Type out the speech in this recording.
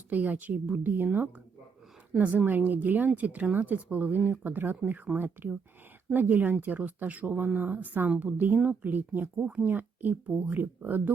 Стоячий будинок на земельній ділянці 13,5 квадратних метрів. На ділянці розташована сам будинок, літня кухня і погріб. До